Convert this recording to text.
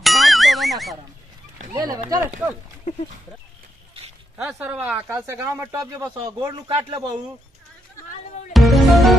भात देबे ना करम, ले लेबे, चल चल। है सरवा, कल से गांव में टप जे बस गोड़ नु काट ले बहू।